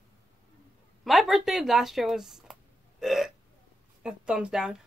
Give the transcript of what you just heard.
My birthday last year was a thumbs down.